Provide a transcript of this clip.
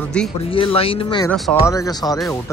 दी। और ये लाइन में है ना सारे के सारे होटल।